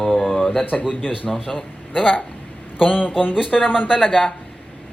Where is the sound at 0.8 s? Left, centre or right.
Centre.